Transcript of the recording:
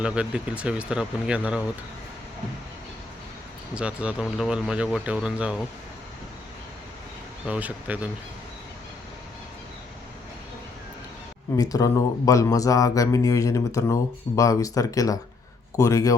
मुलाखत देखील सविस्तर आपण घेणार आहोत. जाता जाता म्हटलं बलमाच्या गोट्यावरून जावं. पाहू शकताय तुम्ही. मित्रांनो, बलमाचा आगामी नियोजन मित्रांनो 22 तारखेला कोरेगाव.